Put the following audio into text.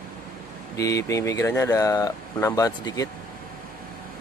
Di pinggir-pinggirannya ada penambahan sedikit.